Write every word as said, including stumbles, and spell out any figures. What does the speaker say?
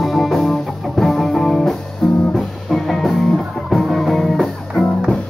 (no speech)